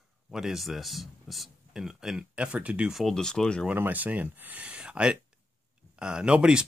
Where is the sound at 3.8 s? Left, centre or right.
Right.